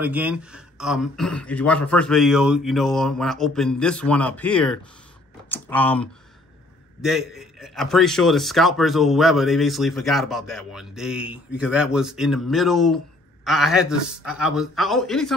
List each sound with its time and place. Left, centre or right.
0.0 s a man's voice: centre